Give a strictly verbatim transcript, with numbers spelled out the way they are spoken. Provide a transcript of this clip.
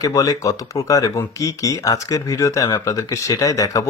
বলে, কত প্রকার এবং কি কি, আজকের ভিডিওতে আমি আপনাদেরকে সেটাই দেখাবো।